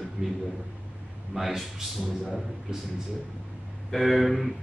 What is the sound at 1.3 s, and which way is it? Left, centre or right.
Speech, centre.